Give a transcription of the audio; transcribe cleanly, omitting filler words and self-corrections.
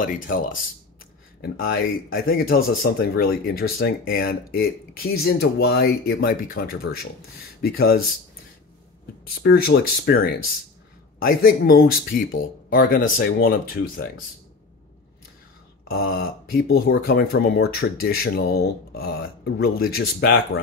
Tell us? And I think it tells us something really interesting, and it keys into why it might be controversial. Because spiritual experience, I think most people are going to say one of two things. People who are coming from a more traditional religious background.